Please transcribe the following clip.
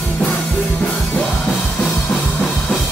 (no speech)